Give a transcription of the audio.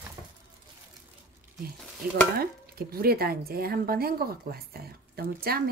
네, 이걸 이렇게 물에다 이제 한번 헹궈 갖고 왔어요. 너무 짜면.